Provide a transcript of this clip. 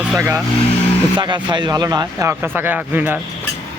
চাকার সাইজ ভালো না, একটা চাকা এক মিনার।